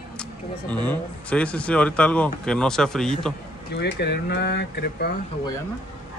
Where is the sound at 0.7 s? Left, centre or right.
Centre.